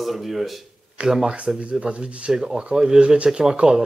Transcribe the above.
Zrobiłeś. Dla Maxa, widzę, patrz, widzicie jego oko i już wiecie, jaki ma kolor.